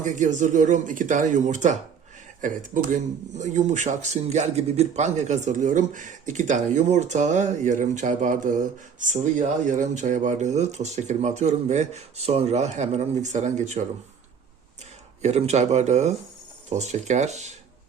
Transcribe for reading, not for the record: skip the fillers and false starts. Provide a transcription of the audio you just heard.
Pankeki hazırlıyorum. İki tane yumurta. Evet, bugün yumuşak sünger gibi bir pankek hazırlıyorum. İki tane yumurta, yarım çay bardağı sıvı yağ, yarım çay bardağı toz şekerimi atıyorum ve sonra hemen onu mikserden geçiyorum. Yarım çay bardağı toz şeker.